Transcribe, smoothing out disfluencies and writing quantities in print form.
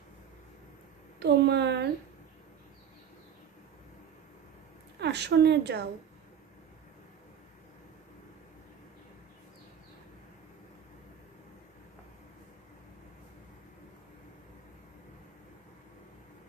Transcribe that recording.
তোমার আসনে যাও।